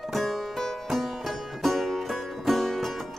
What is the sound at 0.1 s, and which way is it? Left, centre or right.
Music, centre.